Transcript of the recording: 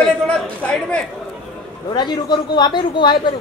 थोड़ा साइड में। लोरा जी रुको रुको, वहाँ पे रुको, वहाँ पे।